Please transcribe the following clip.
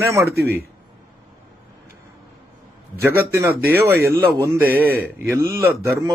ಮಾಡ್ತೀವಿ. ಜಗತ್ತಿನ ದೇವ ಎಲ್ಲ ಒಂದೇ, ಎಲ್ಲ ಧರ್ಮ.